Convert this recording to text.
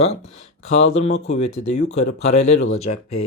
Kaldırma kuvveti de yukarı paralel olacak P.